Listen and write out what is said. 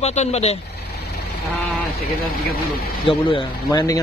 Berapa ton, Pak De? Sekitar 30. 30 ya, lumayan ringan.